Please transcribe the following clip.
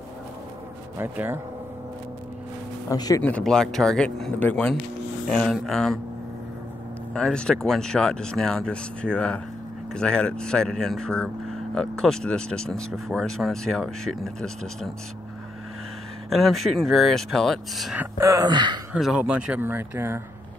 Right there. I'm shooting at the black target, the big one, and I just took one shot just now, just to, because I had it sighted in for close to this distance before. I just want to see how it was shooting at this distance. And I'm shooting various pellets. There's a whole bunch of them right there.